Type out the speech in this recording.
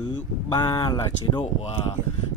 Thứ ba là chế độ.